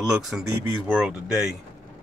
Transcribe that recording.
Looks in DB's world today.